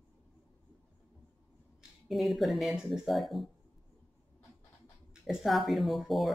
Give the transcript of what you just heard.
You need to put an end to this cycle. It's time for you to move forward.